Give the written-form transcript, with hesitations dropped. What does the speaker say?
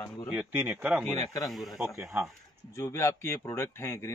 अंगूर। ये 3 एकड़ अंगूर। 3 एकड़ अंगूर है। ओके, हाँ। जो भी आपकी ये प्रोडक्ट हैं ग्रीन।